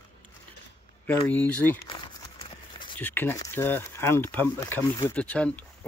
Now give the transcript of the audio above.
Very easy. Just connect the hand pump that comes with the tent.